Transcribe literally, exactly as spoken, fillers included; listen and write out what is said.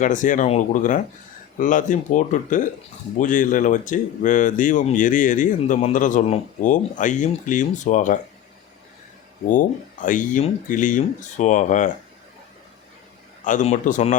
கடைசியாக நான் உங்களுக்கு கொடுக்குறேன். எல்லாத்தையும் போட்டுட்டு பூஜை இல்லையில் வச்சு தீபம் எரிய எரிய இந்த மந்திரம் சொல்லணும். ஓம் ஐயும் கிளியும் சுவாக, ஓம் ஐயும் கிளியும் சுவாக. அது மட்டும் சொன்னால்.